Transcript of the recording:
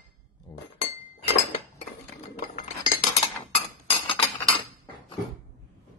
Ось.